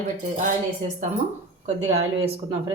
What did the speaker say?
Oil వేసేస్తాము. కొద్దిగా oil వేసుకుందాం friends.